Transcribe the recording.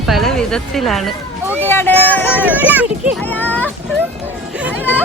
പല വിധത്തിലാണ്.